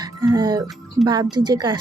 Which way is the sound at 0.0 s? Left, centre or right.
Centre.